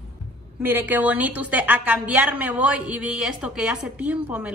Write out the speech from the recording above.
Mire qué bonito usted, a cambiarme voy y vi esto que ya hace tiempo me